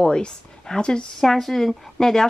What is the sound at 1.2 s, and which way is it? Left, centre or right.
Speech, centre.